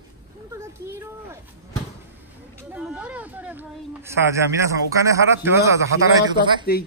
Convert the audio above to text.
本当だ、黄色い。でもどれを取ればいいの？さあ、じゃあ皆さんお金払ってわざわざ働いてください。